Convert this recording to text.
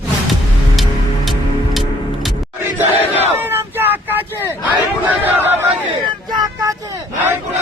आमच्या हक्काचे, आमच्या हक्काचे.